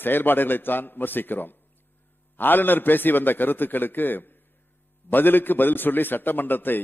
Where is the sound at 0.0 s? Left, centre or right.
Left.